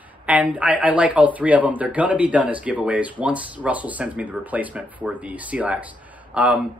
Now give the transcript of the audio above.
And I like all three of them. They're going to be done as giveaways once Russell sends me the replacement for the Silax.